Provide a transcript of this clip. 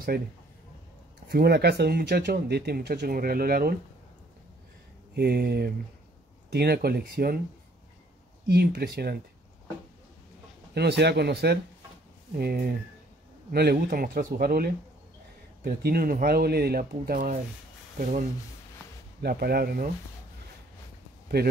Aires. Fuimos a la casa de un muchacho, de este muchacho que me regaló el árbol. Tiene una colección impresionante. Él no se da a conocer, no le gusta mostrar sus árboles, pero tiene unos árboles de la puta madre. Perdón la palabra, ¿no? Pero